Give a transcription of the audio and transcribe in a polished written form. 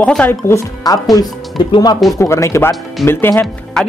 बहुत सारे पोस्ट आपको इस डिप्लोमा कोर्स को करने के बाद मिलते हैं।